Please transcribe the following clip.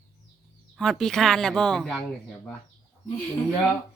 ฮอดปีคานแล้วบ่ ดังเนี่ยแถวบ้าแล้ว